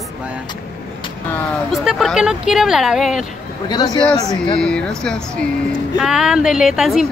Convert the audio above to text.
Vaya. ¿Usted por qué no quiere hablar? A ver. ¿Por qué no sea así? No sea así. Ándele, tan